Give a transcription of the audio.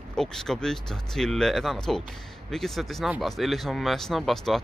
Och ska byta till ett annat tåg. Vilket sätt är snabbast? Det är liksom snabbast att